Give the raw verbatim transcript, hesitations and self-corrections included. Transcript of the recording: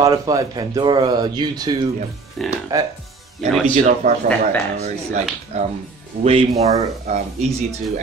Spotify, Pandora, YouTube. Yep. Yeah. Uh, Any You know, it's digital platform right that fast, now is you know. like um, way more um, easy to.